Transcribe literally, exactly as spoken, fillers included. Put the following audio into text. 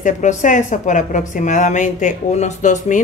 Este proceso por aproximadamente unos dos minutos.